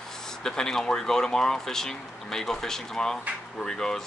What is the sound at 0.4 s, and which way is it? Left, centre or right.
Speech, centre.